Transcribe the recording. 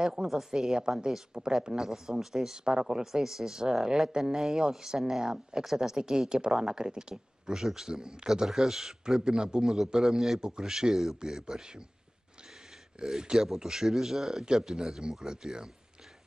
Έχουν δοθεί οι απαντήσεις που πρέπει να δοθούν στις παρακολουθήσεις; Λέτε ναι ή όχι σε νέα εξεταστική και προανακριτική; Προσέξτε. Καταρχάς πρέπει να πούμε εδώ πέρα μια υποκρισία η οποία υπάρχει. Και από το ΣΥΡΙΖΑ και από τη Νέα Δημοκρατία.